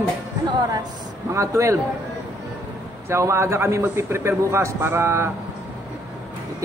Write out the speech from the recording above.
Ano oras? Mga 12. Sa umaga kami magpiprepare bukas para.